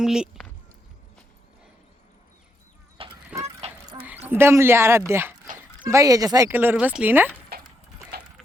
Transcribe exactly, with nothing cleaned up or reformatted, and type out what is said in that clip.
दमली दमली आराध्या. बाई याच्या सायकलवर बसली ना.